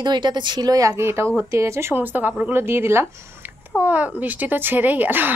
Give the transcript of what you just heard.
দড়িটা তো ছিলই আগে, এটাও ভর্তি হয়ে গেছে, সমস্ত কাপড়গুলো দিয়ে দিলাম। তো বৃষ্টি তো ছেড়েই গেল।